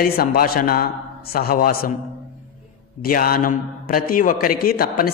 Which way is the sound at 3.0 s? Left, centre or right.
Left.